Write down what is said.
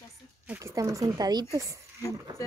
Aquí estamos sentaditos.